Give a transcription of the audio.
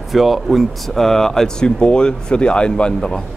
Und als Symbol für die Einwanderer.